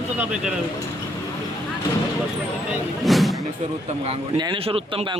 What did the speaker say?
पंचनामे करावे. ज्ञानेश्वर उत्तम गांगोडे. ज्ञानेश्वर उत्तम.